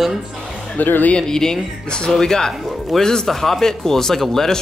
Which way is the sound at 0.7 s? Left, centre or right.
Left.